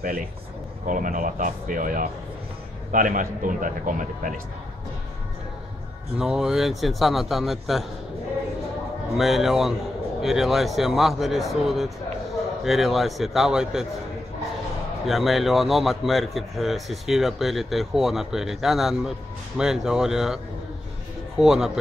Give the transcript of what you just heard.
Peli 3-0 tappio ja päällimmäiset tunteet ja kommentit pelistä. No ensin sanotaan, että meillä on erilaisia mahdollisuudet, erilaisia tavoitteet ja meillä on omat merkit, siis hyvä peli tai huono peli. Tänään meiltä oli huono.